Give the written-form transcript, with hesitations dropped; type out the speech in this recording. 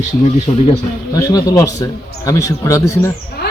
সীমা কি সঠিক আছে? না, সীমা তো লড়ছে, আমি সে খুঁড়া দিছি না।